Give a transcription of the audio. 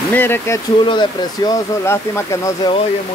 Mire qué chulo de precioso, lástima que no se oye.